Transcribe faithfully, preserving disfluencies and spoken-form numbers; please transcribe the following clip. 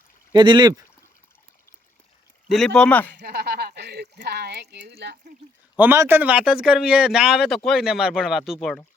એ દિલીપ, દિલીપ ઓમા ઓમા, તને વાત જ કરવી હે. ના આવે તો કોઈ ને માર પણ વાતું પણ.